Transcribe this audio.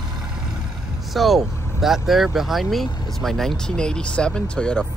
So that there behind me is my 1987 Toyota.